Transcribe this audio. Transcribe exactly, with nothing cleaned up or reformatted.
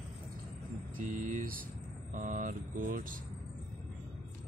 These are goods.